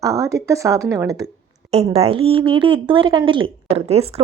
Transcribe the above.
ആദ്യത്തെ സാധനമാണിത്. എന്തായാലും ഈ വീഡിയോ ഇതുവരെ കണ്ടില്ലേ? വെറുതെ.